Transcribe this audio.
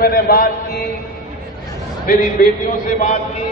मैंने बात की, मेरी बेटियों से बात की।